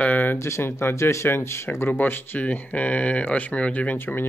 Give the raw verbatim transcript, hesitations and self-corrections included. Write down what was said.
dziesięć na dziesięć, grubości osiem do dziewięciu milimetrów.